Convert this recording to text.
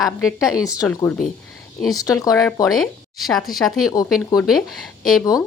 আপডেটটা ইনস্টল করবে। ইনস্টল করার পরে সাথে সাথেই ওপেন করবে এবং